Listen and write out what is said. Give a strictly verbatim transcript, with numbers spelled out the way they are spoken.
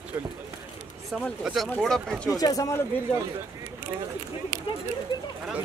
संभल के, अच्छा थोड़ा पीछे पीछे संभालो, गिर जाओगे।